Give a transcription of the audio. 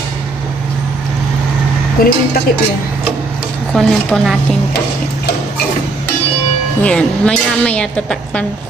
Kunin mo yung takip yan. Kunin po natin takip. Yan. Maya-maya tatakpan ko.